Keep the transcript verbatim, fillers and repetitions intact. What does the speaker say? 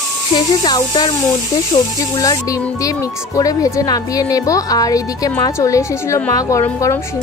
শেষে চাউটার মধ্যে সবজিগুলোর ডিম দিয়ে মিক্স করে ভেজে নামিয়ে নেব। আর এদিকে মা চলে এসেছিলো, মা গরম গরম।